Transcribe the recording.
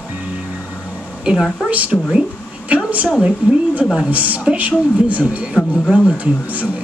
In our first story, Tom Selleck reads about a special visit from the relatives.